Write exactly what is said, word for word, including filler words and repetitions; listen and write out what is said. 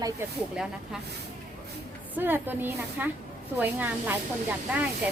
อะไรจะถูกแล้วนะคะ เสื้อตัวนี้นะคะ สวยงามหลายคนอยากได้แต่